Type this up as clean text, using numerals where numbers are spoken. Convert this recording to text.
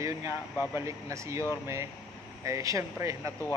Yun nga, babalik na si Yorme. Eh, syempre, natuwa.